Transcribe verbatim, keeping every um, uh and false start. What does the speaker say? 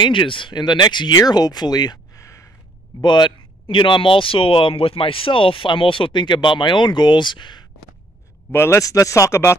Changes in the next year, hopefully. But, you know, I'm also, um, with myself, I'm also thinking about my own goals. But let's, let's talk about